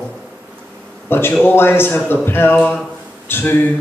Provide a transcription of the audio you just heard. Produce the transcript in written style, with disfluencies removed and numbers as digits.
But you always have the power to